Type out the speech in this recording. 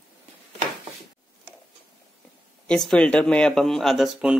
इस फिल्टर में अब हम आधा स्पून